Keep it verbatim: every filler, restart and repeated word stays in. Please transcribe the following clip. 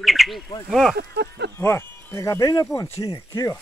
Ó, ó, pegar bem na pontinha aqui, ó.